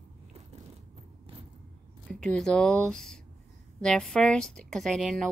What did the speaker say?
Do those there first because I didn't know